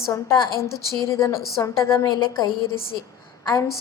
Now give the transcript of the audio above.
ಸೊಂಟ ಎಂದು ಚೀರಿದನು ಸೊಂಟದ ಮೇಲೆ ಕೈಯಿರಿಸಿ. ಐ.